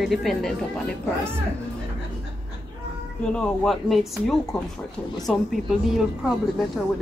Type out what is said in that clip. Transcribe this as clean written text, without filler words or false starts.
Dependent upon the person. You know, what makes you comfortable. Some people deal probably better with